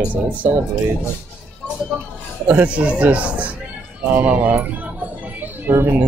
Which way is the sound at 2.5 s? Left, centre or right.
Centre.